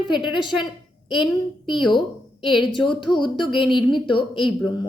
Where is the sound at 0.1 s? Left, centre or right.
Centre.